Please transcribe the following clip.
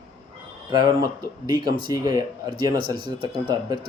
Driver ಮತ್ತು D ಕಮ್ಸಿಗೆ ಅರ್ಜಿಯನ್ನು ಸಲ್ಲಿಸಿರ್ತಕ್ಕಂಥ ಅಭ್ಯರ್ಥಿ.